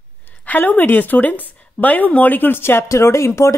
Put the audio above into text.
Hello my dear students, biomolecules சாப்டரோட important.